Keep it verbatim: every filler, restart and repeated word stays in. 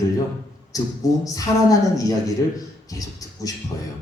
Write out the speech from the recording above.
듣고 살아나는 이야기를 계속 듣고 싶어해요.